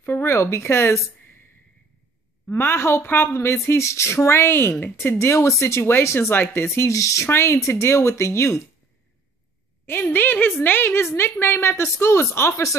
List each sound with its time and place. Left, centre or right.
0.0 s speech: left
2.5 s speech: left
6.9 s speech: left
7.2 s speech: left
9.8 s a woman's voice: left